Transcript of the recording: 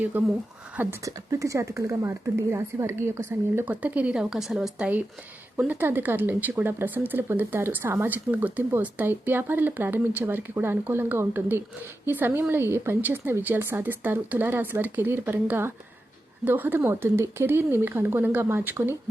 యుగము అద్భుత జాతకులుగా మారుతుంది. ఈ రాశి వారికి ఈ యొక్క సమయంలో కొత్త కెరీర్ అవకాశాలు వస్తాయి. ఉన్నతాధికారుల నుంచి కూడా ప్రశంసలు పొందుతారు. సామాజికంగా గుర్తింపు వస్తాయి. వ్యాపారాలు ప్రారంభించే వారికి కూడా అనుకూలంగా ఉంటుంది. ఈ సమయంలో ఏ పని చేసినా విజయాలు సాధిస్తారు. తులారాశి వారి కెరీర్ పరంగా దోహదమవుతుంది. కెరీర్ని మీకు అనుగుణంగా మార్చుకొని.